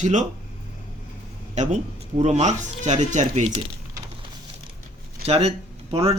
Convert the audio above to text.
ছিল এবং পুরো মার্কস 4-এ 4 পেয়েছে। 4-এ 15।